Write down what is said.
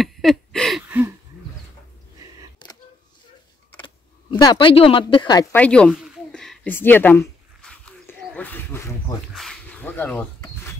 Да, пойдем отдыхать, пойдем с дедом. Хочешь утром кофе? В огород.